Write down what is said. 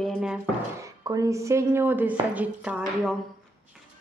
Bene, con il segno del Sagittario.